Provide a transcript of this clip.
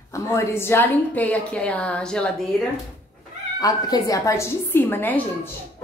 Amores, já limpei aqui a geladeira. Quer dizer, a parte de cima, né, gente?